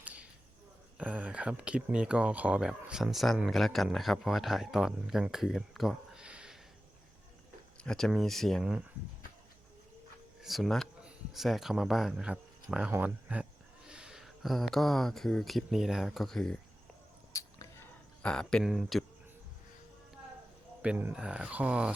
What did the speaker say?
ครับคลิปนี้ก็ขอแบบสั้นๆกันแล้วกันนะครับ เพราะว่าถ่ายตอนกลางคืนก็ อาจจะมีเสียง สุนัขแทรกเข้ามาบ้างนะครับ หมาหอนนะฮะ ก็คือคลิปนี้นะครับก็คือ เป็นจุด เป็นข้อ